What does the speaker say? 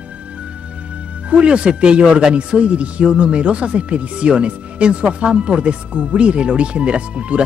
Julio Cetello organizó y dirigió numerosas expediciones en su afán por descubrir el origen de las culturas.